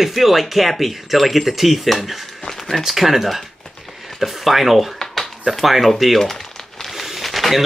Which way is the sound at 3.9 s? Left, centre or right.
Centre.